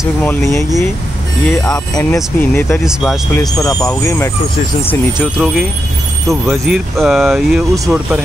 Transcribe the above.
Mall नहीं है ये आप NSP Netaji Subhash place पर आप आओगे, मेट्रो स्टेशन से नीचे उतरोगे तो वजीर ये उस रोड पर।